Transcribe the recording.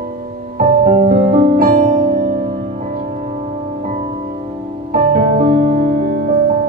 (no speech)